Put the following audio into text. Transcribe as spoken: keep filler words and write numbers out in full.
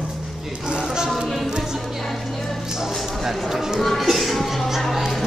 Так, что еще?